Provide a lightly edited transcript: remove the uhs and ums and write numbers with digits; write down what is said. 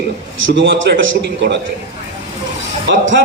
শুধুমাত্র একটা শুটিং করার জন্য। অর্থাৎ।